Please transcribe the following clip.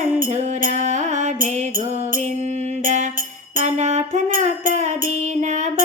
Radhe Govinda, ಅನಾಥನಾಥ Deen.